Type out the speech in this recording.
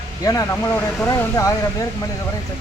ஏன்னா நம்மளுடைய துறை வந்து 1000 பேருக்கு மேலே இதுவரை.